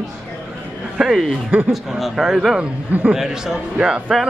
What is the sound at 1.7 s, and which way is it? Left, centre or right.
Speech, centre.